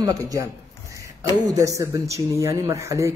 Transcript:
مەکە گیان. ئەو دەرسە بنچینەیانەی مەرحەلەیەک.